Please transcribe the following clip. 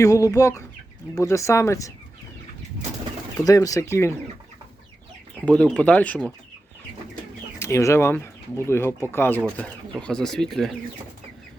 І голубок буде самець. Подивимося, який він буде в подальшому. І вже вам буду його показувати. Трохи засвітлює.